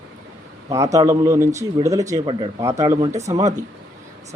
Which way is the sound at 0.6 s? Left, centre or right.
Centre.